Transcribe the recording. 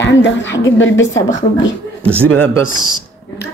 عندي حاجات بلبسها بخرج بيها. بس دي بنات بس.